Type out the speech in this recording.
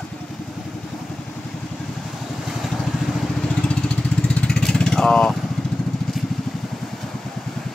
Oh.